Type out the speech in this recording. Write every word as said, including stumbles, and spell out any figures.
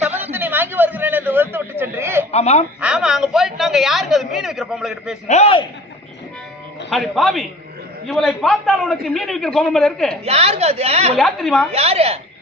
சபதத்தினை வாங்கி வருகிறேன் என்று உரைத்து விட்டு சென்று. ஆமாம். ஆமா, அங்க போயிட்டு நாங்க யாருங்க அது மீன் விக்கிற பொம்பளை கிட்ட பேசுங்க. ஏய், அடி பாவி, இவளை பார்த்தால் உனக்கு மீன் விற்கிற பொம்பளை மாதிரி இருக்கு. யாருங்க அது? இவள் யார் தெரியுமா? யாரு?